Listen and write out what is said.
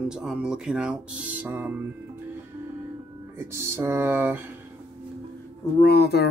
I'm looking out. It's rather